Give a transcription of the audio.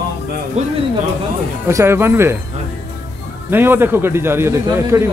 कुछ भी नहीं। अच्छा, ये वन वे है? नहीं, वो देखो गड्डी जा रही है, देखो केड़ी।